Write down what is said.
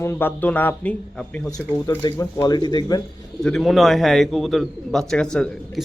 বাধ্য না। আপনি আপনি হচ্ছে কবুতর দেখবেন, কোয়ালিটি দেখবেন, যদি মনে হয় হ্যাঁ এই কবুতর বাচ্চা কাচ্চা কিছু।